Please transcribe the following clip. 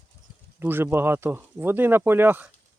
Дуже багато води на полях.